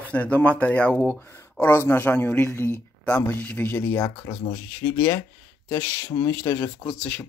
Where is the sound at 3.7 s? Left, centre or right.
Left.